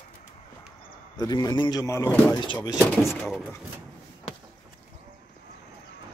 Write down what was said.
Remaining जो माल होगा 22, 24, 26 का होगा।